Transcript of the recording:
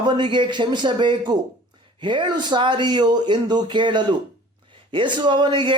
ಅವನಿಗೆ ಕ್ಷಮಿಸಬೇಕು, ಹೇಳು ಸಾರಿಯೋ ಎಂದು ಕೇಳಲು, ಯೇಸು ಅವನಿಗೆ.